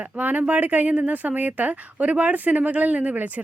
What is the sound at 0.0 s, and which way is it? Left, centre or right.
A woman's voice, right.